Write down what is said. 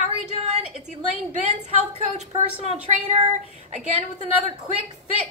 How are you doing? It's Elaine Bintz, health coach, personal trainer, again with another quick fit